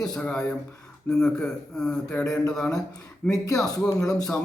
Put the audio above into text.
സഹായം നിങ്ങൾക്ക് തേടേണ്ടതാണ്. മിക്ക അസുഖങ്ങളും.